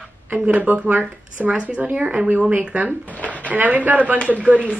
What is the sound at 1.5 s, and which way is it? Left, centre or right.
Speech, right.